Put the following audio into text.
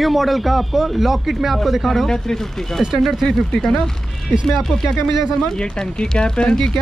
New model का आपको locket में आपको दिखा रहा हूँ। स्टैंडर्ड 350 का। स्टैंडर्ड 350 का ना। इसमें आपको क्या क्या मिलेगा सलमान? ये टंकी कैप है। टंकी।